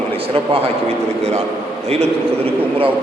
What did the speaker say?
சிறப்பாக ஆக்கி வைத்திருக்கிறான். லைலத்துல் கத்ருக்கு உம்ராவுக்கு.